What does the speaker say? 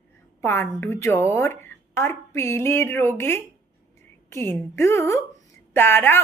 পাণ্ডু জ্বর আর পিলের রোগে। কিন্তু তারা।